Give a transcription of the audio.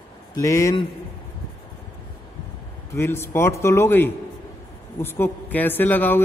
Plane twill spot तो लोगे ही, उसको कैसे लगाओगे?